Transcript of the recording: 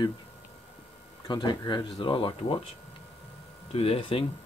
Content creators that I like to watch do their thing.